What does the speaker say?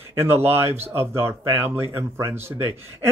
in the lives of our family and friends today.